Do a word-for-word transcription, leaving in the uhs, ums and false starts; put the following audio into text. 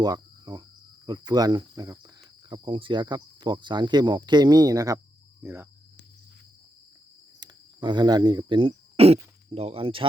วกเนาะลดเฟือนนะครับครับของเสียครับพวกสารเคหมอกเคมีนะครับนี่แหละ มาขนาดนี้ก็เป็น ดอกอัญชัน